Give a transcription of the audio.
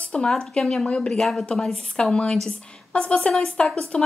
Acostumado porque a minha mãe obrigava a tomar esses calmantes, mas você não está acostumado.